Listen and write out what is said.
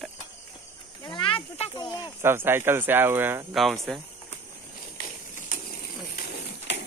सब साइकिल से आए हुए हैं गांव से।